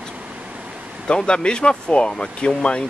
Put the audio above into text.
Então, da mesma forma que uma